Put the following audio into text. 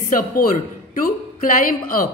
Support to climb up.